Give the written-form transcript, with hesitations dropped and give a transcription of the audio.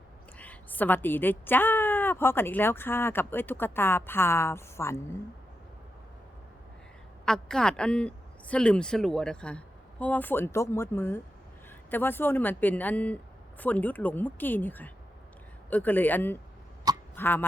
สวัสดีด้วยจ้า พ้อกันอีกแล้วค่ะ กับเอื้อยตุ๊กตาพาฝัน อากาศอันสลึมสลัวนะคะ เพราะว่าฝนตกหมดมื้อ แต่ว่าช่วงนี้มันเป็นอันฝนหยุดลงเมื่อกี้นี่ค่ะ เอื้อยก็เลยอันพามา